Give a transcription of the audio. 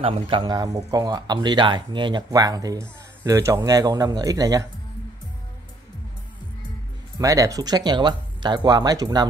Là mình cần một con âm ly đài nghe nhạc vàng thì lựa chọn nghe con 5000X này nha. Máy đẹp xuất sắc nha các bác, trải qua mấy chục năm.